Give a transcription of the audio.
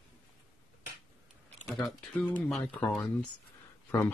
I got 2 microns from